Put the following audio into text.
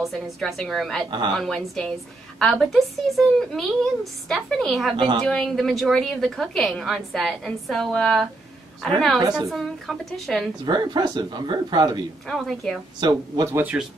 In his dressing room on Wednesdays. But this season, me and Stephanie have been doing the majority of the cooking on set, and so I don't know, it's got some competition. It's very impressive. I'm very proud of you. Oh, thank you. So what's your